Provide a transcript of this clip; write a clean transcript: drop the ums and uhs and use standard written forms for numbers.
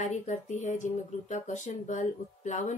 कार्य करती है, जिनमें गुरुत्वाकर्षण बल, उत्प्लावन